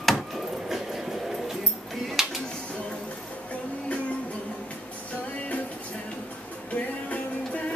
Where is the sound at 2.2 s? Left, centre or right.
Centre.